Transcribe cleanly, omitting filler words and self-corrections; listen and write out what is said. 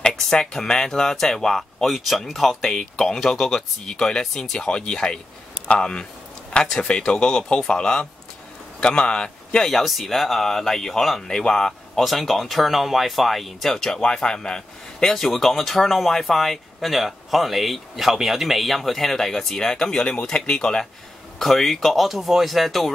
Exact command 啦，即係話我要準確地講咗嗰個字句咧，先至可以係activate 到嗰個 profile 啦。咁啊，因為有時咧，例如可能你話我想講 turn on WiFi，然之後着 WiFi 咁樣，你有時會講個 turn on WiFi，跟住可能你後邊有啲尾音，佢聽到第二個字咧。咁如果你冇 tick 呢個咧，佢個 auto voice 咧都會。